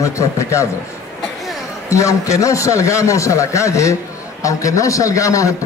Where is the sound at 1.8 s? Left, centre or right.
Left.